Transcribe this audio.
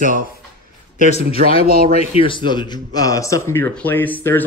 There's some drywall right here so the stuff can be replaced. There's